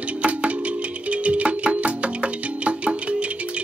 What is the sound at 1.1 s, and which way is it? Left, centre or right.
Music, right.